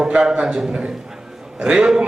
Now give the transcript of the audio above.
కొట్లాడతా అని చెప్పిన వ్యక్తి. రేపు.